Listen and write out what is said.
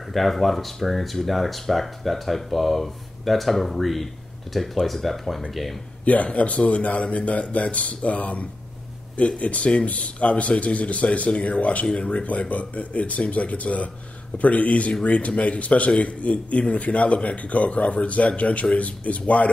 A guy with a lot of experience, you would not expect that type of read to take place at that point in the game. Yeah, absolutely not. I mean, that's it seems, obviously it's easy to say sitting here watching it in replay, but it seems like it's a pretty easy read to make, especially even if you're not looking at Kekoa Crawford. Zach Gentry is wide